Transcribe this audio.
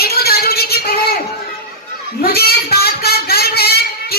रेणु जाजू जी की बहू, मुझे इस बात का गर्व है कि।